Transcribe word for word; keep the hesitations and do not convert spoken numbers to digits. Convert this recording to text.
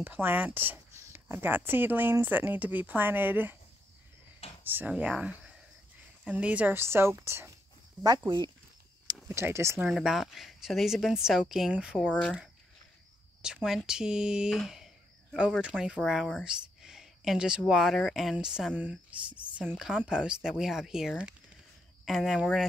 Plant. I've got seedlings that need to be planted. So yeah. And these are soaked buckwheat, which I just learned about. So these have been soaking for twenty, over twenty-four hours in just water and some, some compost that we have here. And then we're gonna